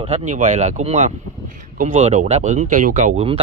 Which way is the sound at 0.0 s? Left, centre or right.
Right.